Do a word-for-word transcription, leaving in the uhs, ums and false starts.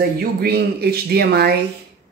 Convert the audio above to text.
The Ugreen H D M I.